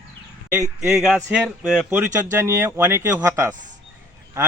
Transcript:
এই গাছের পরিচর্যা নিয়ে অনেকে হতাশ।